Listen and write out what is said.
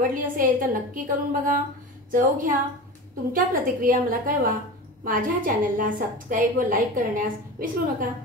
आवडली असेल तर नक्की करून बघा, चव घ्या, तुमच्या प्रतिक्रिया मला कळवा. माझ्या चॅनलला सबस्क्राईब व लाईक करण्यास विसरू नका.